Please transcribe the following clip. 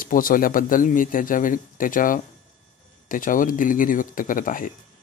पोचवल्याबद्दल मी त्याच्यावर दिलगिरी व्यक्त करत आहे.